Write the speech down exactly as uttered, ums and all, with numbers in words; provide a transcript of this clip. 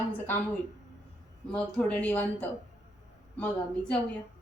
आमचं काम होईल, मग थोडं निवांत, मग आम्ही जाऊया.